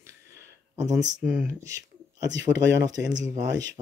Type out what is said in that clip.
Ansonsten, als ich vor 3 Jahren auf der Insel war, ich